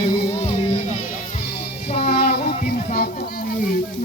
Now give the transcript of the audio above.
สาวพิมพ์สาวก้อย